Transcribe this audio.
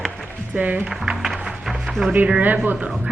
이제 요리를 해보도록.